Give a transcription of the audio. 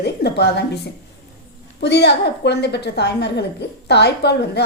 இந்த பாதாம் பிசின். புதிதாக குழந்தை பெற்ற தாய்மார்களுக்கு தாய்ப்பால் வந்து